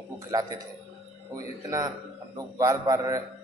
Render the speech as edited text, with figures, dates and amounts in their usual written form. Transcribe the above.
उनको खिलाते थे। तो इतना हम लोग बार बार।